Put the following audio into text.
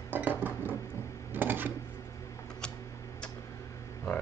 All right,